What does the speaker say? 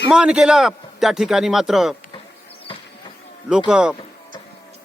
अपमान केला, त्या ठिकाणी मात्र लोक.